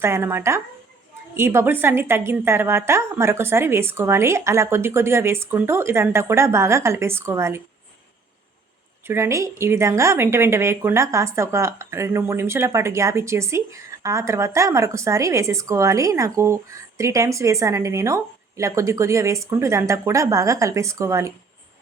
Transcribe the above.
అన్నమాట. ఈ బబుల్స్ అన్నీ తగ్గిన తర్వాత మరొకసారి వేసుకోవాలి. అలా కొద్ది కొద్దిగా వేసుకుంటూ ఇదంతా కూడా బాగా కలిపేసుకోవాలి. చూడండి, ఈ విధంగా వెంట వెంట వేయకుండా కాస్త ఒక 2-3 నిమిషాల పాటు గ్యాప్ ఇచ్చేసి ఆ తర్వాత మరొకసారి వేసేసుకోవాలి. నాకు 3 టైమ్స్ వేసానండి నేను. ఇలా కొద్ది కొద్దిగా వేసుకుంటూ ఇదంతా కూడా బాగా కలిపేసుకోవాలి.